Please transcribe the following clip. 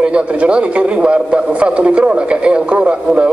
Gli altri giornali, che riguarda un fatto di cronaca e ancora una